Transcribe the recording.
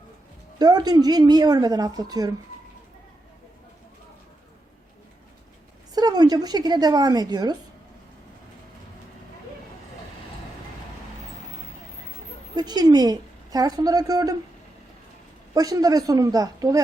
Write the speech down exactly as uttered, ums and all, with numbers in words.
Dördüncü ilmeği örmeden atlatıyorum. Sıra boyunca bu şekilde devam ediyoruz. üç ilmeği ters olarak ördüm. Başında ve sonunda dolayarak.